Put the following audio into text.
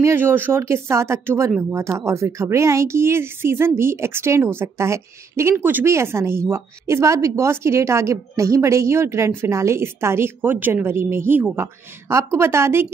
Premiere जोर शोर के साथ अक्टूबर में हुआ था और फिर खबरें आई कि ये सीजन भी एक्सटेंड हो सकता है, लेकिन कुछ भी ऐसा नहीं हुआ। इस बार बिग बॉस की डेट आगे नहीं बढ़ेगी और ग्रैंड फिनाले इस तारीख को जनवरी में ही होगा। आपको बता दें।